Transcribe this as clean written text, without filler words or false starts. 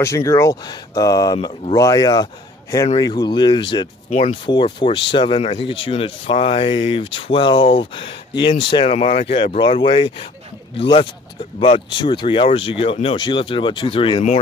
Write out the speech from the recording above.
Russian girl, Raya Henry, who lives at 1447, I think it's unit 512 in Santa Monica at Broadway, left about 2 or 3 hours ago. No, she left at about 2:30 in the morning.